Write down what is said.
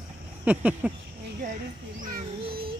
ये घड़ी फ्री।